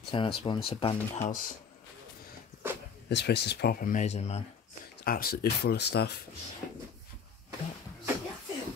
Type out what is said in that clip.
So I'm exploring this abandoned house. This place is proper amazing, man. It's absolutely full of stuff.